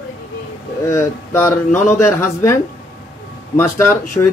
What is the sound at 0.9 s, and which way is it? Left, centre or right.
Speech, centre.